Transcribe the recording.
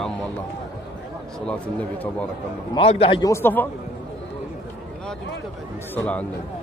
عم والله صلاة النبي تبارك الله. معاك ده حق مصطفى؟ الصلاة على النبي.